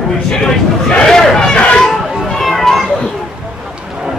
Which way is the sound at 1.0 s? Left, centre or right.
Centre.